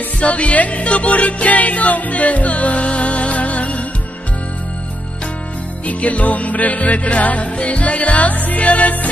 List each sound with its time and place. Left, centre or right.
0.2 s music: left
5.9 s music: left